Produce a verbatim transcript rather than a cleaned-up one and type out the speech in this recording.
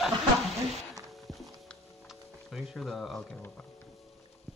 Make sure the... Okay, we're fine.